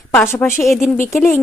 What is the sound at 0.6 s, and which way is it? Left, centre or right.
Speech, centre.